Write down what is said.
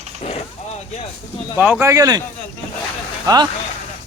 भाव काय गेले? हा.